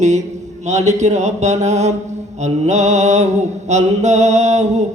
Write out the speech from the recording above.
মালিক রব্বানা। আল্লাহু আল্লাহু।